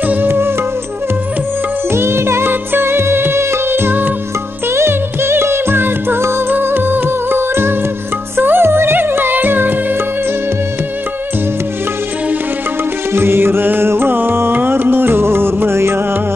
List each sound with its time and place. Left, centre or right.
0.0 s music: right
1.9 s music: right
13.1 s music: right